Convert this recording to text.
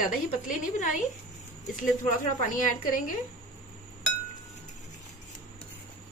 ज़्यादा ही पतली नहीं बनानी, इसलिए थोड़ा थोड़ा पानी ऐड करेंगे।